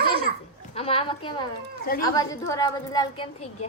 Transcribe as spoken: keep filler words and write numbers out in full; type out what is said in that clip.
આમાં આમાં કેમ આવે? આ બાજુ ધોરા, આ બાજુ લાલ કેમ થઈ ગયા?